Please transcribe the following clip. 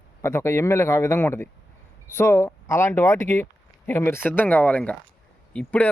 ప్రతి ఒక్క ఎమ్మెల్యేకి ఆ విధంగా ఉంటుంది. సో అలాంటి వాటికి ఇక మీరు సిద్ధం కావాలి. ఇంకా ఇప్పుడే.